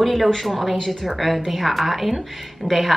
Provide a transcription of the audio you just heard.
Body lotion, alleen zit er DHA in. En DHA